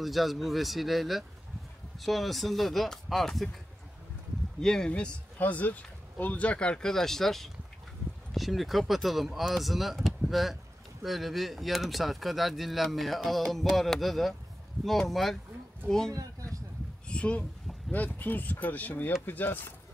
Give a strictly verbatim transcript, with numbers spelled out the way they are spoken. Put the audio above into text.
Alacağız bu vesileyle. Sonrasında da artık yemimiz hazır olacak arkadaşlar. Şimdi kapatalım ağzını ve böyle bir yarım saat kadar dinlenmeye alalım. Bu arada da normal un, su ve tuz karışımı yapacağız.